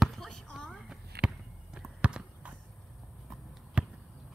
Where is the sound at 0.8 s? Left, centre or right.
Centre.